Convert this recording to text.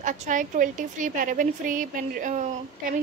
अच्छा है, cruelty free, paraben free,